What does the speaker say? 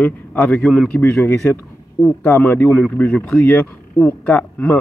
Avèk yon moun ki bezwen resèt, ou ka mande, ou menm ki bezwen priyè, ou ka mande.